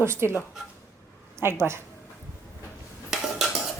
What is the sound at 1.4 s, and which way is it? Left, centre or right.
Speech, right.